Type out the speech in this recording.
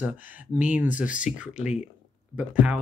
A means of secretly but powerfully.